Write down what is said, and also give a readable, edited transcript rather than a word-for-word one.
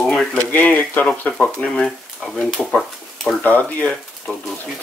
2 minute लगे हैं एक तरफ से पकने में। अब इनको पलटा दिया है तो दूसरी।